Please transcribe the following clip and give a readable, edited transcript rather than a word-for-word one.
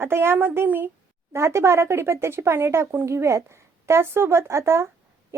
आता यामध्ये मी 10 ते 12 कढीपत्त्याची पाने टाकून घेऊयात. त्याचसोबत आता.